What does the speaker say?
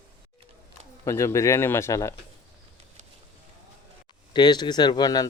కొంచెం బిర్యానీ మసాలా, టేస్ట్కి సరిపడినంత.